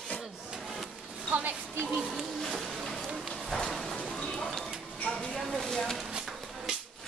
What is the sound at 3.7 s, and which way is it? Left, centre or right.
Clip-clop, centre.